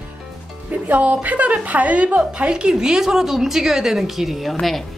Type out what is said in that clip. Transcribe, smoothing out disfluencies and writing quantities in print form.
페달을 밟기 위해서라도 움직여야 되는 길이에요. 네.